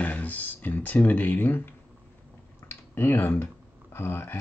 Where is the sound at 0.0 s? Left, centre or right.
Left.